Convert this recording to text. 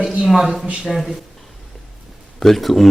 İmar etmişlerdi. Belki.